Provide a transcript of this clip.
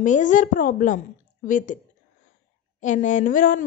Major problem with an environment.